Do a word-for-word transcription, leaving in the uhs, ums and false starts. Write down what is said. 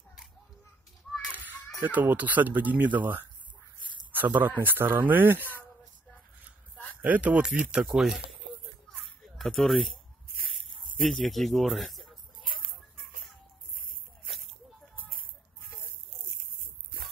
Это вот усадьба Демидова с обратной стороны. Это вот вид такой, который, видите, какие горы.